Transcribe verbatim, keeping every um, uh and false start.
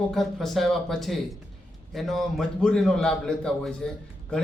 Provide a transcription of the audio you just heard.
વખત ફસાવ્યા પછી એનો મજબૂરીનો લાભ લેતા હોય છે. ઘણી.